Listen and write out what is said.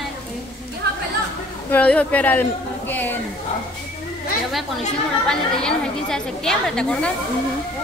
Pero dijo que era el... Pero ve, cuando hicimos los panes rellenos el 15 de septiembre, ¿te acuerdas?